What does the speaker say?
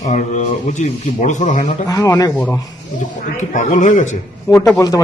আর বলছি কি বড় সড়ো হায়নাটা? হ্যাঁ, অনেক বড়। বলছি, কি পাগল হয়ে গেছে? ওটা বলতে।